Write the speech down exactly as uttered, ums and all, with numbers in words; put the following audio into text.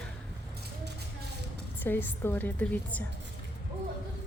Ця історія, дивіться.